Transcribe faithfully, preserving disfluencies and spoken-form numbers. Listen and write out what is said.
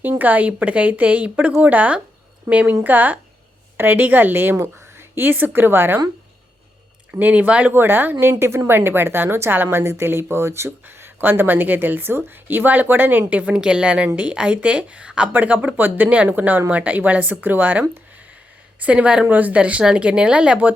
ఇంకా ఇప్పటికైతే ఇప్పుడు కూడా మేము ఇంకా రెడీగా లేము. ఈ శుక్రవారం నేను ఇవాళ కూడా నేను టిఫిన్ బండి పెడతాను. చాలామందికి తెలియపోవచ్చు, కొంతమందికే తెలుసు. ఇవాళ కూడా నేను టిఫిన్కి వెళ్ళానండి. అయితే అప్పటికప్పుడు పొద్దున్నే అనుకున్నాం అనమాట, ఇవాళ శుక్రవారం, శనివారం రోజు దర్శనానికి వెళ్ళా లేకపోతే.